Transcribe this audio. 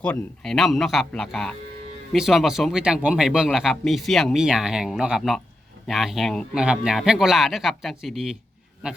คนให้น้ำเนาะครับแล้วก็ มีส่วนผสมคือจังผมให้เบิ่งล่ะครับมีเฟี้ยงมีหญ้าแห้งเนาะครับเนาะหญ้าแห้งนะครับหญ้าแพงโกลาเด้อครับจังสีดีนะ